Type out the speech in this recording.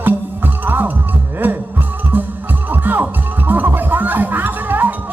เอาเฮ้ เอ้ามึงลงไปตอนไหนตามไปเลย